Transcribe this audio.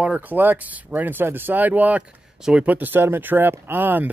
Water collects right inside the sidewalk, so we put the sediment trap on.